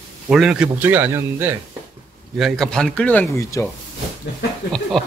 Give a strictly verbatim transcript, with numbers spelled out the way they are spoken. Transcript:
원래는 그게 목적이 아니었는데 약간 반 끌려다니고 있죠.